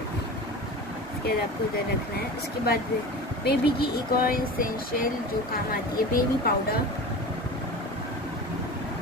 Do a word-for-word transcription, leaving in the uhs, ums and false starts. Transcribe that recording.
इसके बाद आपको इधर रखना है। इसके बाद बेबी की एक और इसेंशियल जो काम आती है, बेबी पाउडर।